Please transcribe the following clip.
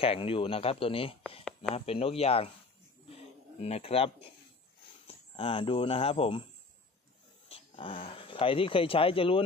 แข็งอยู่นะครับตัวนี้ นะเป็นนกยาง นะครับ ดูนะครับผม ใครที่เคยใช้จะรู้